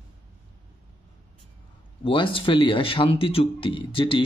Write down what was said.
Westphalia শান্তি চুক্তি, যেটি